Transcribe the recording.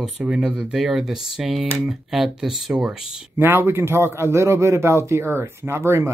So we know that they are the same at the source. Now we can talk a little bit about the Earth. Not very much.